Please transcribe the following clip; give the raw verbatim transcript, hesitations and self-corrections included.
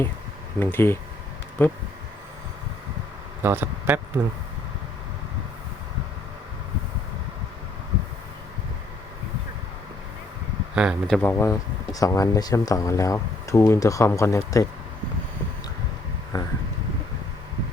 หนึ่งทีปุ๊บ รอสักแป๊บหนึ่ง อ่า มันจะบอกว่า สอง อันได้เชื่อมต่อกันแล้ว Two intercom connected อ่า